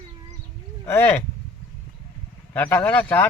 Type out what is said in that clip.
એ ટાટા કરા.